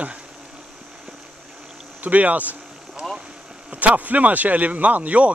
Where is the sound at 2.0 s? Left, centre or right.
Right.